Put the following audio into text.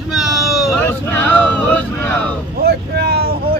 में आओ, होश में आओ, होश में आओ, होश में आओ।